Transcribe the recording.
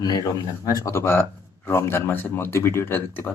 রমজান মাস অথবা রমজান মাসের মধ্যে ভিডিওটা দেখতে পারেন।